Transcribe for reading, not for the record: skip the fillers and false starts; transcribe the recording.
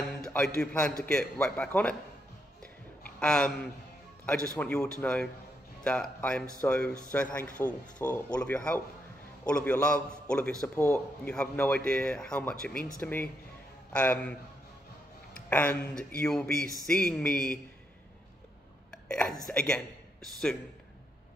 And I do plan to get right back on it. I just want you all to know that I am so, so thankful for all of your help, all of your love, all of your support. You have no idea how much it means to me. And you'll be seeing me again soon.